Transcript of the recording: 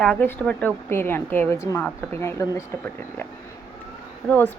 ആകെ ഇഷ്ടപ്പെട്ട ഉപ്പേരിയാണ് കേബേജ് മാത്രം. പിന്നെ അതിലൊന്നും ഇഷ്ടപ്പെട്ടിട്ടില്ല. അത്.